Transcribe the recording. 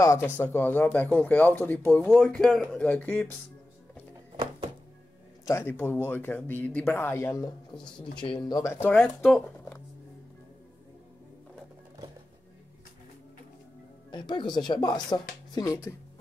Sta cosa, vabbè, comunque l'auto di Paul Walker, la Eclipse, cioè di Paul Walker, di Brian, cosa sto dicendo? Vabbè, Toretto. E poi cosa c'è? Basta, finiti.